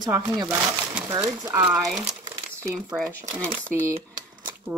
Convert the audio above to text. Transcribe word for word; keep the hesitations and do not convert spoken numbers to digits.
Talking about Bird's Eye Steam Fresh, and it's the